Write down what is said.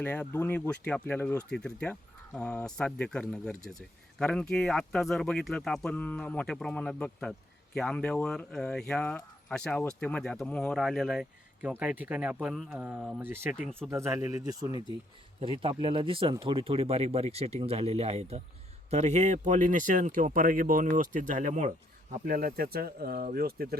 ह्या दोन्ही गोष्टी आपल्याला व्यवस्थितरित्या साध्य करणं गरजेचं आहे. कारण की आत्ता जर बघितलं तर आपण मोठ्या प्रमाणात बघतात की आंब्यावर ह्या अशा अवस्थेमध्ये आता मोहर आलेला आहे किंवा काही ठिकाणी आपण म्हणजे सेटिंगसुद्धा झालेली दिसून येते. तर इथं आपल्याला दिसन थोडी थोडी बारीक बारीक सेटिंग झालेली आहेत. तर हे पॉलिनेशन किंवा परागीभवन व्यवस्थित झाल्यामुळं आपल्याला त्याचं व्यवस्थित.